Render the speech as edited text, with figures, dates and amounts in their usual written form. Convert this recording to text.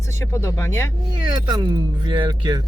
Co się podoba, nie? Nie, tam wielkie.